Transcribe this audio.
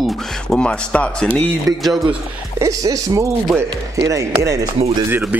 With my stocks and these big jokers, it's smooth, but it ain't as smooth as it'll be.